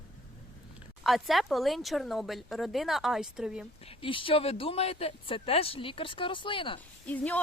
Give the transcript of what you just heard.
А це полинь Чорнобиль, родина айстрові. І що ви думаєте, це теж лікарська рослина. Із нього